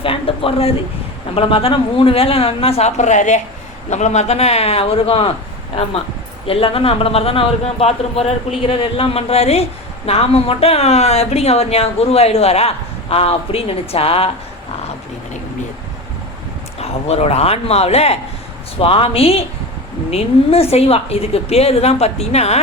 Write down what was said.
Pant போடுறாரு, நம்மள மாதிரி தானே 3 வேளை நல்லா சாப்பிட்றாரு, நம்மள மாதிரி தானே அவருக்கும், ஆமாம் எல்லாம் தானே நம்மள மாதிரி தானே அவருக்கும் பாத்ரூம் போகிறாரு, குளிக்கிறாரு, எல்லாம் பண்ணுறாரு. நாம் மட்டும் எப்படிங்க அவர் குருவாயிடுவாரா அப்படின்னு நினச்சா அப்படி நினைக்க முடியாது. அவரோட ஆன்மாவில் சுவாமி நின்று செய்வான். இதுக்கு பேர் தான் பார்த்தீங்கன்னா.